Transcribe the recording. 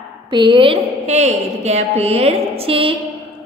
Pad હે, એટલે કે આ પેડ છે.